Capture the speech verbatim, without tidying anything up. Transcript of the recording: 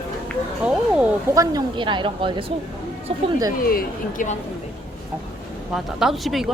오, 보관용기랑 이런 거 이제 소, 소품들. 이게 인기 많던데. 어, 맞아. 나도 집에 이거.